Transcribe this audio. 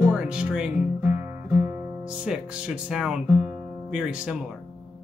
4 and string 6 should sound very similar.